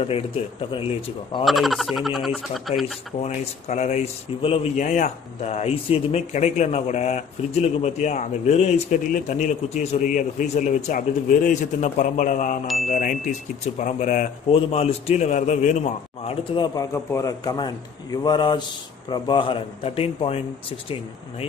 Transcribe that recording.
எடுத்து டக்குனு எழுதி வச்சுக்கோ. பால் ஐஸ், சேமியா ice, cup ice, cone ice, colour ice. இவ்வளவு ஏன்யா இந்த ஐஸ் எதுவுமே கிடைக்கலன்னா கூட ஃப்ரிட்ஜில் இருக்கும் பார்த்தியா, அந்த வெறும் ஐஸ் கட்டிலே தண்ணியில் குச்சியை சொருகி அதை ஃப்ரீசரில் வச்சு அப்படியே வெறும் ஐஸ் தின்ன பரம்பரை தான் நாங்கள் 90s kids பரம்பரை. போதுமா லிஸ்ட்டில் வேற ஏதாவது வேணுமா? அடுத்ததாக பார்க்க போகிற comment Yuvaraj Prabhakaran 13.16.